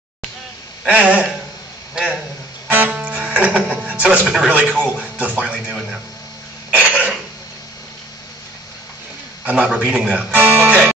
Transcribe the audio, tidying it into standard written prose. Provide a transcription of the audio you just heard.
So it's been really cool to finally do it now. I'm not repeating that. Okay.